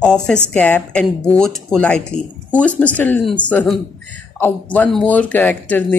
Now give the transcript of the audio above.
Off his cap and bowed politely. Who is Mr. Linson? One more character.